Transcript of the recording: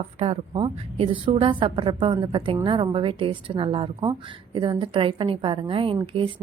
சாஃப்டாக இருக்கும். இது சூடாக சாப்பிட்றப்ப வந்து பார்த்திங்கன்னா ரொம்பவே டேஸ்ட்டு நல்லாயிருக்கும். இது வந்து ட்ரை பண்ணி பாருங்கள். இன்கேஸ்.